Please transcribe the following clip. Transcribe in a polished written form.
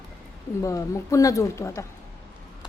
बरं, मग पुन्हा जोडतो आता.